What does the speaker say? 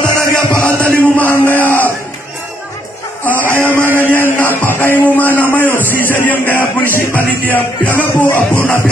Talaga pakatalingoma angkaya, aya maana niyan na pakaingoma na mayor sii sa giyangkaya municipality a Piagapo, a poon a